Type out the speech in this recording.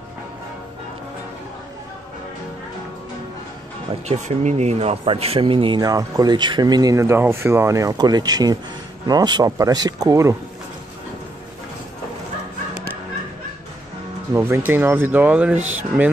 Aqui é feminino, ó, a parte feminina, ó, colete feminino da Ralph Lauren, ó, coletinho. Nossa, ó, parece couro. 99 dólares, menos.